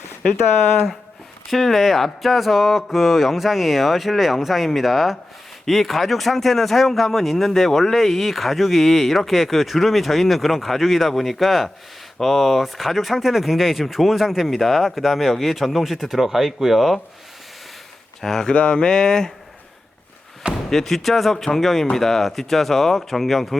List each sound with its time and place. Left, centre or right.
1.5 s speech: centre
18.2 s speech: centre
18.4 s speech: centre
20.5 s speech: centre